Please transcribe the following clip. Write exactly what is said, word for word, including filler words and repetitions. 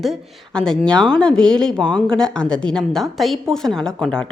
அந்த ஞான வேலை வாங்கின அந்த தினம்தான் தைப்பூச நாளாக கொண்டாடுறோம்.